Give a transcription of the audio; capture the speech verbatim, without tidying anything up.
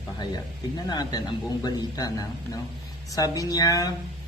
Pahayag. Tignan natin ang buong balita na, no? Sabi niya,